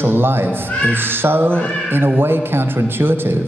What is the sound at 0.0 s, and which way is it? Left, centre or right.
Speech, right.